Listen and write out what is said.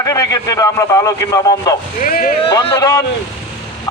Certificate দেবে আমরা ভালো কিংবা মন্দ। বন্ধুগণ।